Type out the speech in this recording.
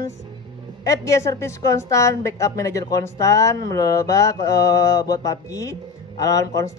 FG service constant, backup manager constant, bla bla, buat PUBG, alarm constant.